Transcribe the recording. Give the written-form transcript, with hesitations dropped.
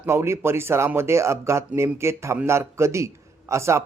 माऊली परिसरामध्ये अपघात नेमके थांबणार कधी असा.